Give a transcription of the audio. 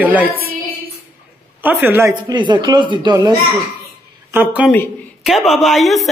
Your light. Off your light, please, and close the door. Let's go. I'm coming. Kebobo, are you